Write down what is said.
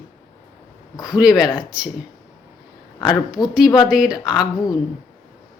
ঘুরে বেড়াচ্ছে আর প্রতিবাদের আগুন।